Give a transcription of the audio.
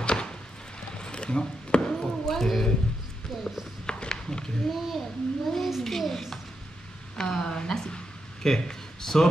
Tengok. Okay. What is this? Okay. Nasi. Okay. So.